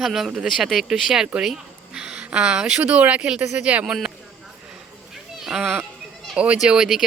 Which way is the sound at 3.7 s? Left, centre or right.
Right.